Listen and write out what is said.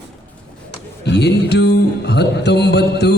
8-19.